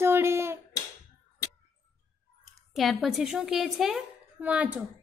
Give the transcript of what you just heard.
જોડે. ત્યાર પછી શું કહે છે? વાંચો.